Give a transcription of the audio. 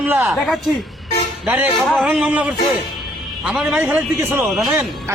মামলা। দেখাচ্ছি। ডাইরেক্ট অপহরণ মামলা করছে, আমার মারি ফেলে দিতে গেছিল জানেন।